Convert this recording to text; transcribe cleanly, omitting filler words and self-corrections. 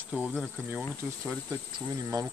Što je ovde na kamionu, to je u stvari taj čuveni manuka.